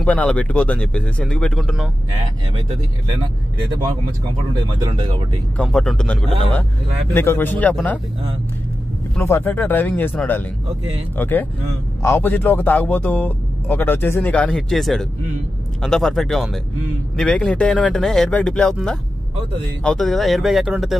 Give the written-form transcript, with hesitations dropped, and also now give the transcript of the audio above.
పైన అలా పెట్టుకోవద్దని చెప్పేసి ఎందుకు పెట్టుకుంటున్నావు? ఏమైతుంది, ఎట్లయినా ఇదైతే బాగా మంచి కంఫర్ట్ ఉంటుంది, మధ్యలో ఉంటుంది కాబట్టి. కంఫర్ట్ ఉంటుంది అనుకుంటున్నావా? నీకు ఒక విషయం చెప్పనా? ఇప్పుడు నువ్వు పర్ఫెక్ట్ గా డ్రైవింగ్ చేస్తున్నావు darling. Okay. Okay, opposite లో ఒక తాగుబోతు ఒకటి వచ్చేసి నీ కార్ని హిట్ చేశాడు, అంతా పర్ఫెక్ట్ గా ఉంది. నీ వెహికల్ హిట్ అయిన వెంటనే air bag deploy అవుతుందా? అవుతుంది. అవుతుంది కదా. ఎయిర్ బ్యాగ్ ఎక్కడ ఉంటే?